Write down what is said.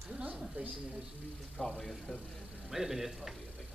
Someplace and there was meat. Probably is good. Might have been Italy.